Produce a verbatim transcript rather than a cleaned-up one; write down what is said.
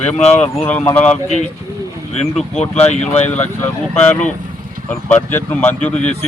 Vemulawada rural మండలానికి రెండు కోట్ల ఇరవై ఐదు లక్షల రూపాయలు మరి బడ్జెట్ను మంజూరు చేసి.